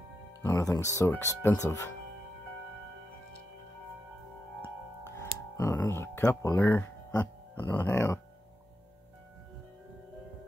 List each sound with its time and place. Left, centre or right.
0.4 s speech: centre
4.6 s music: centre
5.6 s speech: centre